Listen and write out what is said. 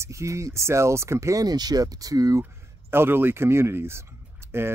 He sells companionship to elderly communities. And